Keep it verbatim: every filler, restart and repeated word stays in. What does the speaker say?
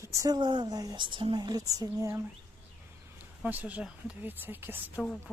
Тут ціла алея з цими гліциніями. Ось уже, дивіться, які стовбури.